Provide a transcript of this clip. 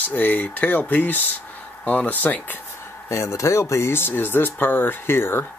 A tailpiece on a sink. And the tailpiece is this part here.